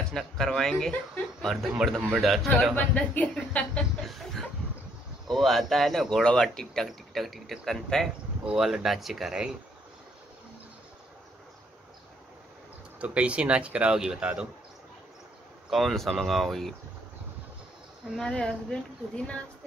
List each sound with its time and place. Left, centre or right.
0.1 s speech: centre
2.7 s speech: centre
4.0 s a sound: centre
5.3 s speech: centre
8.5 s speech: centre
13.0 s speech: centre
15.7 s speech: centre
18.2 s speech: centre